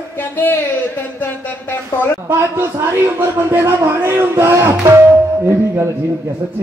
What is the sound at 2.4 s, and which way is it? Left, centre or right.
A man's voice, right.